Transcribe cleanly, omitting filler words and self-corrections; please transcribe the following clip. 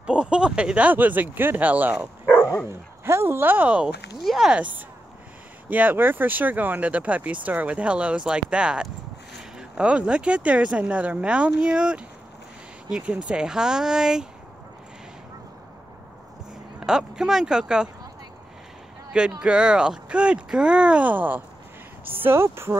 Boy, that was a good hello. Hello. Yes. Yeah, we're for sure going to the puppy store with hellos like that. Oh, look at, there's another Malamute. You can say hi. Oh, come on, Coco. Good girl. Good girl. So